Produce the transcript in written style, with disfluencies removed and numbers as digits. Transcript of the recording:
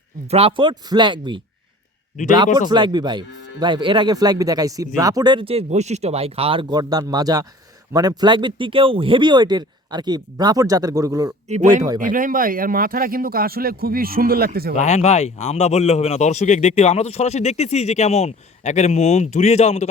ব্রাফোর্ড ফ্লেকভি। ব্রাফোর্ড দুইটাই cross আছে। ফ্লেকভি ভাই, ভাই এর আগে ফ্লেকভি দেখাইছি। ব্রাফোর্ডের যে বৈশিষ্ট্য ভাই, ঘাড়, গর্দান, মাজা, মানে ফ্লেকভির থেকেও হেভি ওয়েটের আর কি ব্রাফোর্ড জাতের গরুগুলোর ওয়েট হয় ভাই। ইব্রাহিম ভাই, এর মাথাটা কিন্তু আসলে খুবই সুন্দর লাগতেছে ভাই। রায়হান ভাই, আমরা বললে হবে না, দর্শকে দেখতে হবে। আমরা তো সরাসরি দেখতেছি যে কেমন একেবারে মন জুড়িয়ে যাওয়ার মতো।